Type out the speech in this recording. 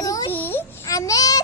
ଆମେ।